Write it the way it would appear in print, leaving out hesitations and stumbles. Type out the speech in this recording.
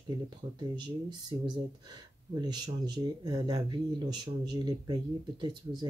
Il est protégé. Si vous voulez changer la ville ou changer les pays, peut-être vous.